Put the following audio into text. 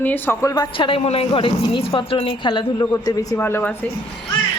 নিয়ে সকল বাচ্চারাই মনে হয় ঘরের জিনিসপত্র নিয়ে খেলাধুলো করতে বেশি ভালোবাসে।